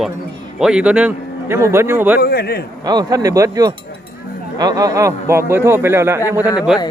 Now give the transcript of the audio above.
โอ้ยอีกตัวหนึ่งยังบ่เบิดยังบ่เบิด เอาท่านได้เบิดอยู่ เอาบอกเบอร์โทรไปแล้วละยังบ่ท่านได้เบิด